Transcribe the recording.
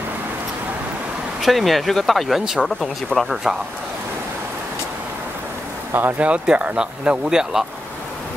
这面是个大圆球的东西，不知道是啥。啊，这还有点儿呢，现在5点了。